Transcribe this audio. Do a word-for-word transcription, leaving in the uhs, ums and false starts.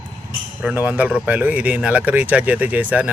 రెండు వందల రూపాయలు. ఇది నెలకు రీఛార్జ్ అయితే చేశా.